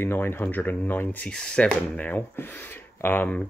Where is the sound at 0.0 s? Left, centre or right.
Left.